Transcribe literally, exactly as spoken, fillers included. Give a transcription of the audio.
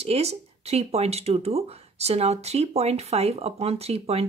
Is three point two two. So now three point five upon three point